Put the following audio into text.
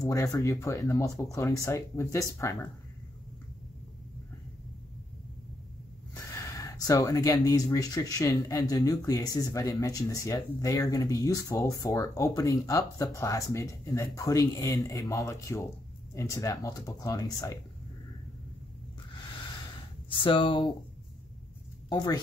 Whatever you put in the multiple cloning site with this primer. So, and again, these restriction endonucleases, if I didn't mention this yet, they are going to be useful for opening up the plasmid and then putting in a molecule into that multiple cloning site. So over